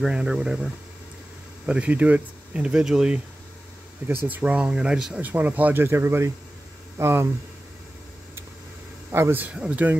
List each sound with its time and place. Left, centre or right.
0.0 s speech: centre
1.7 s speech: centre
4.3 s speech: centre
5.2 s speech: right
9.1 s speech: right
9.5 s speech: centre